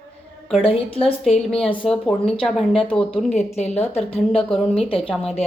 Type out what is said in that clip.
कढईतलंच तेल मी असं फोडणीच्या भांड्यात ओतून घेतलेलं, तर थंड करून मी त्याच्यामध्ये.